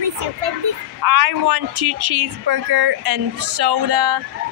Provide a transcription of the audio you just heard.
I want two cheeseburger and soda.